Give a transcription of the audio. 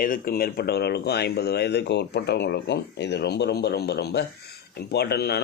வயதுக்கு மேற்பட்டவர்களுக்கும் 50 வயதுக்கு உட்பட்டவங்களுக்கும் இது ரொம்ப ரொம்ப ரொம்ப ரொம்ப இம்பார்ட்டண்ட்டான.